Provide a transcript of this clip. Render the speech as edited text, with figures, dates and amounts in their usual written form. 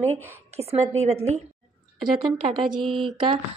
किस्मत भी बदली। रतन टाटा जी का।